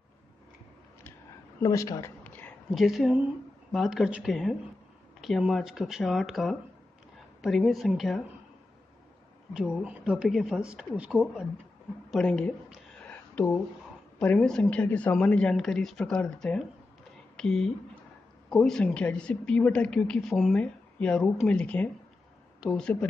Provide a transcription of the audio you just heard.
नमस्कार। जैसे हम बात कर चुके हैं कि हम आज कक्षा 8 का परिमेय संख्या जो टॉपिक है फर्स्ट उसको पढ़ेंगे। तो परिमेय संख्या की सामान्य जानकारी इस प्रकार देते हैं कि कोई संख्या जिसे p बटा q की फॉर्म में या रूप में लिखें तो उसे।